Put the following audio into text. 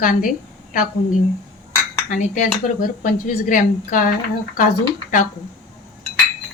कांदे टाकून घेऊ आणि त्याचबरोबर 25 ग्रॅम काजू टाकू.